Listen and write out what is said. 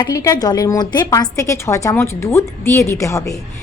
1 litre জলের মধ্যে 5 থেকে 6 চামচ দুধ দিয়ে দিতে হবে।